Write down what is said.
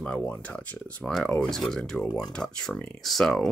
My one touches. Maya always goes into a one touch for me. So.